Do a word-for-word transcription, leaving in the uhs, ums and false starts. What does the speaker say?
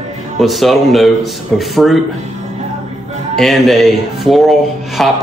With subtle notes of fruit and a floral hop.